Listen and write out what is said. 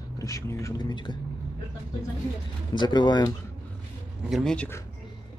Крышечку не вижу герметика. Закрываем герметик.